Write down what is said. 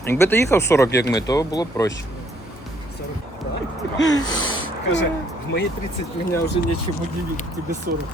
Якби ти їхав 40, як ми, то було б проще. 40. Каже, в мои 30 меня уже нечем удивить, тебе 40.